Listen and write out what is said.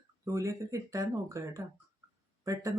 ജോലിയൊക്കെ കിട്ടാൻ നോക്കുക കേട്ടോ. പെട്ടെന്ന്.